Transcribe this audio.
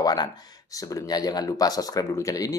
Sebelumnya jangan lupa subscribe dulu channel ini.